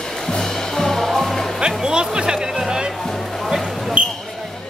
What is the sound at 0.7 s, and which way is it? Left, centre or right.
Music, centre.